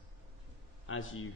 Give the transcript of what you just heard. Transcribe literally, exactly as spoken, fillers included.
As you